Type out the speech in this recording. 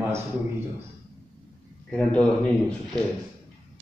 Más ruidos. Eran todos niños ustedes.